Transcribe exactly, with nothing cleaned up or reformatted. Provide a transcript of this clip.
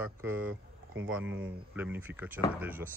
Dacă cumva nu lemnifică cele de jos.